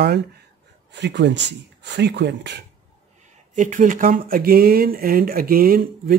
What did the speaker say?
Frequency, frequent. It will come again and again.